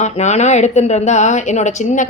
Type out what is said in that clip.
நானாக எடுத்துட்டு இருந்தா என்னோட சின்ன.